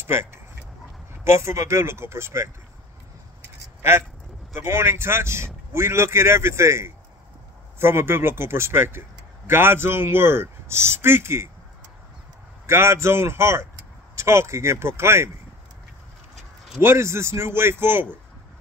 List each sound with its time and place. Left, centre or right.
0.0 s speech: right
4.6 s speech: right
12.6 s speech: right
16.8 s speech: right